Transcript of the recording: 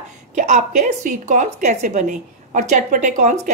कि आपके sweet corns कैसे बने और चटपटे कॉर्न्स।